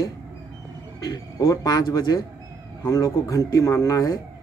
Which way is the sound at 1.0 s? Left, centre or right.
Left.